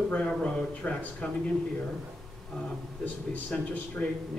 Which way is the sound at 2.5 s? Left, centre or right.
Centre.